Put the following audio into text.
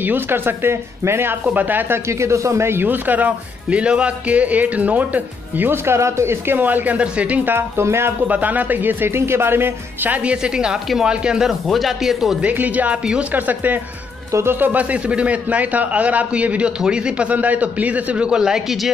Use कर सकते हैं। मैंने आपको बताया था क्योंकि दोस्तों मैं यूज़ कर रहा हूँ Lenovo K8 Note use कर रहा हूँ, तो इसके मोबाइल के अंदर सेटिंग था, तो मैं आपको बताना था ये सेटिंग के बारे में। शायद ये सेटिंग आपके मोबाइल के अंदर हो जाती है, तो देख लीजिए, आप यूज़ कर सकते हैं। तो दोस्तों बस इस वीडियो में इतना ही था। अगर आपको ये वीडियो थोड़ी सी पसंद आए तो प्लीज़ इस वीडियो को लाइक कीजिए।